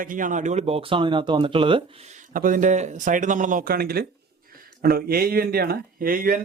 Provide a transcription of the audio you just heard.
Packing ആണ്, അടിപൊളി box ആണ് ഇതിനകത്ത് വന്നിട്ടുള്ളത്. അപ്പോൾ ഇതിന്റെ സൈഡ് നമ്മൾ നോക്കുകയാണെങ്കിൽ കണ്ടോ, AUNന്റെ ആണ്. AUN.